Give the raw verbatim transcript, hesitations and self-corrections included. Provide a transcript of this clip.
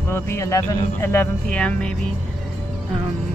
Will be eleven, eleven p m maybe. Um,